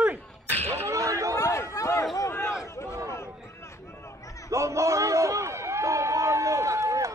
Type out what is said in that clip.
Go Mario! Go Mario!